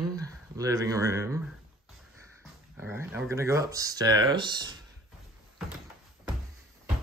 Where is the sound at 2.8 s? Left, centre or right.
Centre.